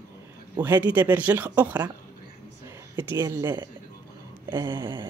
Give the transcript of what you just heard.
وهذه دابا رجل أخرى ديال.